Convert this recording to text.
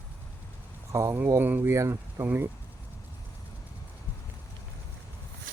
ของวงเวียนตรงนี้